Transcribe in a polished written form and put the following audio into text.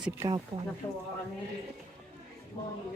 19 ปอนด์